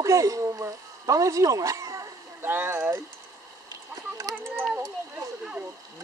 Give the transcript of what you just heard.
Oké, dan is hij jongen. Nee.